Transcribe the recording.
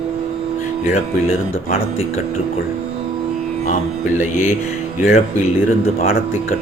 இழப்பிலிருந்து பாடத்தை கற்றுக்கொள். ஆம் பிள்ளையே, இழப்பில் இருந்து பாடத்தை.